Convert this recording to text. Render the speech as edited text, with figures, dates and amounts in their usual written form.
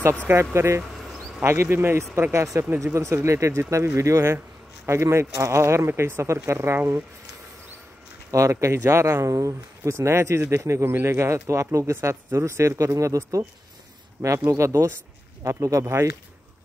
Subscribe करें। आगे भी मैं इस प्रकार से अपने जीवन से रिलेटेड जितना भी वीडियो है, आगे मैं अगर मैं कहीं सफ़र कर रहा हूँ और कहीं जा रहा हूँ, कुछ नया चीज़ें देखने को मिलेगा तो आप लोगों के साथ ज़रूर शेयर करूँगा दोस्तों। मैं आप लोगों का दोस्त, आप लोगों का भाई।